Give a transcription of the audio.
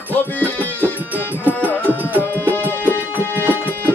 হবি তুফান।